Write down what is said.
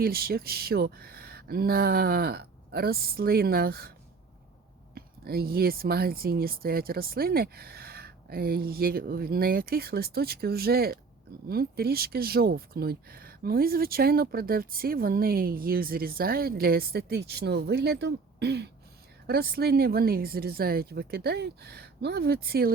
Більш якщо на рослинах є в магазині стоять рослини, на яких листочки вже, ну, трішки жовкнуть. Ну і, звичайно, продавці, вони їх зрізають для естетичного вигляду рослини, вони їх зрізають, викидають. Ну, а ви ці